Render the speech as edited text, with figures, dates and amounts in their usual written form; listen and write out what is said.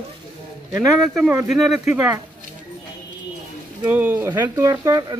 NRHM ଅଧୀନରେ ଥିବା ଯେଉଁ ହେଲ୍ଥ ୱାର୍କର।